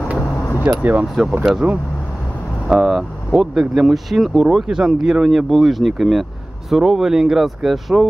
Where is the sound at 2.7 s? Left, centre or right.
Centre.